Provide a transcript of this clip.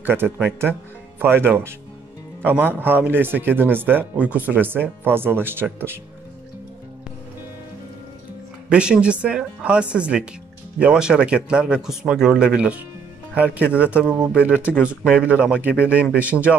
Dikkat etmekte fayda var. Ama hamile ise kedinizde uyku süresi fazlalaşacaktır. Beşincisi halsizlik. Yavaş hareketler ve kusma görülebilir. Her kedide tabi bu belirti gözükmeyebilir ama gebeliğin 5.